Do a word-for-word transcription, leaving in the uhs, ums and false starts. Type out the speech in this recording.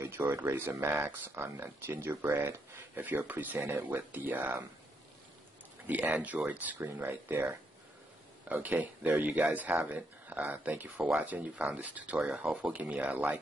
Droid Razr Maxx on Gingerbread if you're presented with the um, the Android screen right there. Okay, there you guys have it. Uh, thank you for watching. You found this tutorial helpful. Give me a like.